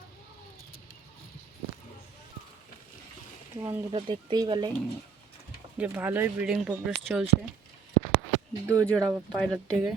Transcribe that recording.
তো বন্ধুরা দেখতেই পেলে যে ভালোই ব্রিডিং প্রোগ্রেস চলছে দু জোড়া পায়রার থেকে।